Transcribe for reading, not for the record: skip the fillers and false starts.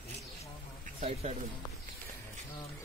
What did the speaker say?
Side side में।